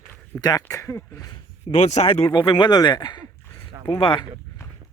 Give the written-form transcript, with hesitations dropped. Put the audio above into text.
จัก โดนทรายดูดออกไปหมดแล้วแหละ ผมว่า